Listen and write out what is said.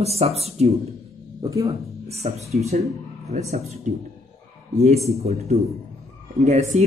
Substitute, ஓகேவா? Substitution, substitute a is equal to 2. இங்கே C.